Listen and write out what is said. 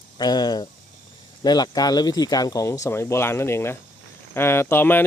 ในหลักการและวิธีการของสมัยโบราณนั่นเองนะ ต่อมา